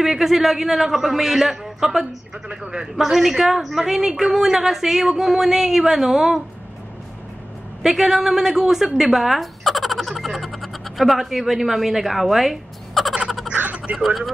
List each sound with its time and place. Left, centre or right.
0.0 s a woman's voice: centre
3.0 s a woman's voice: centre
7.8 s speech: centre
13.6 s a sound: right
13.9 s speech: centre